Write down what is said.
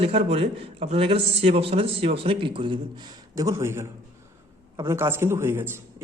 লেখার পরে আপনারা এখানে সেভ অপশান আছে, সেভ অপশানে ক্লিক করে দেবেন। দেখুন হয়ে গেল, আপনার কাজ কিন্তু হয়ে গেছে।